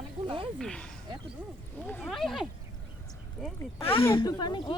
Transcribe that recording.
এই যে।